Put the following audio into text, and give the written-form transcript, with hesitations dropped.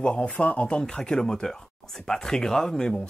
Pouvoir enfin entendre craquer le moteur. C'est pas très grave, mais bon,